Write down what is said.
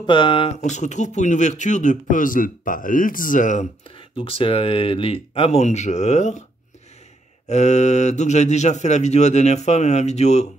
On se retrouve pour une ouverture de Puzzle Pals. Donc c'est les Avengers. Donc j'avais déjà fait la vidéo la dernière fois, mais ma vidéo